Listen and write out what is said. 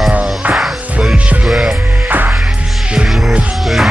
Stay strapped, stay up, stay.